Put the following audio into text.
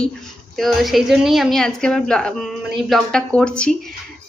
তো সেই জন্যেই আমি আজকে আবার মানে এই ব্লগটা করছি।